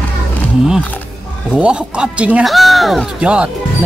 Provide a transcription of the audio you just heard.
โอ้โหกรอบจริงอะโอ้สุดยอด